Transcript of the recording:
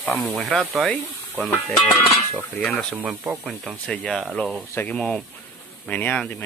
Vamos un buen rato ahí. Cuando esté sofriéndose un buen poco, entonces ya lo seguimos meneando y meneando.